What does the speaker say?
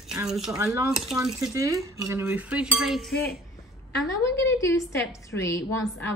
And we've got our last one to do. We're going to refrigerate it. And then we're going to do step 3 once our